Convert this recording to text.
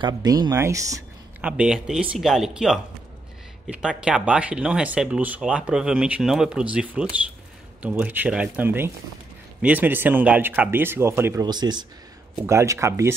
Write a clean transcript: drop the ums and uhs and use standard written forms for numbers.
Ficar bem mais aberta. Esse galho aqui, ó, ele tá aqui abaixo, ele não recebe luz solar, provavelmente não vai produzir frutos. Então vou retirar ele também. Mesmo ele sendo um galho de cabeça, igual eu falei pra vocês, o galho de cabeça.